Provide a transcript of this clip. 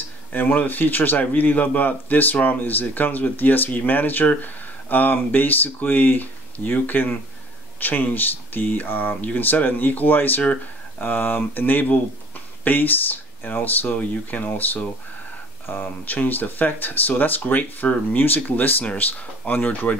And one of the features I really love about this ROM is it comes with DSP Manager. Basically, you can change the you can set an equalizer, enable bass, and also you can also change the effect. So that's great for music listeners on your Droid.